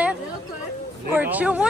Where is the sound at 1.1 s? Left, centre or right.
Centre.